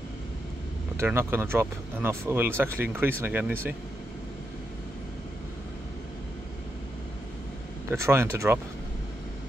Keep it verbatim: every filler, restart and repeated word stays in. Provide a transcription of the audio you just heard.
But they're not gonna drop enough. Well, it's actually increasing again, you see. They're trying to drop.